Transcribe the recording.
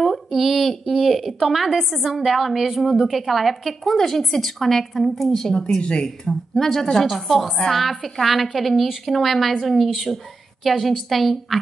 E tomar a decisão dela mesmo do que ela é, porque quando a gente se desconecta, não tem jeito. Não tem jeito. Não adianta a gente forçar a ficar naquele nicho que não é mais o nicho que a gente tem.